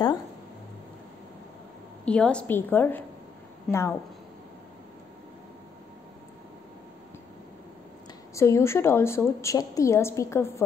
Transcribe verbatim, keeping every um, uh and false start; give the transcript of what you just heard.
The ear speaker now. So you should also check the ear speaker first.